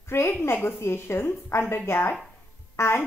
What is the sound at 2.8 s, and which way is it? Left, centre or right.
Speech, left.